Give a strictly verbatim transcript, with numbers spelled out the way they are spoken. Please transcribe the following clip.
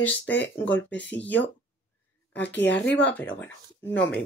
Este golpecillo aquí arriba, pero bueno, no me